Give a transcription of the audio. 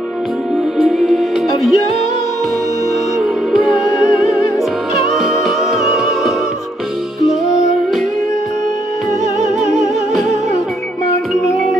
Of your embrace. Oh, Gloria, my Gloria.